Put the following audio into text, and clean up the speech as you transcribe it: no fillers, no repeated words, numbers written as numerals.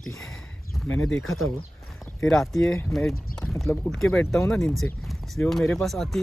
मैंने देखा था वो, फिर आती है, मैं मतलब उठ के बैठता हूँ ना नींद से, इसलिए वो मेरे पास आती।